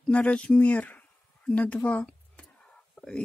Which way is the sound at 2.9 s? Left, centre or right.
Centre.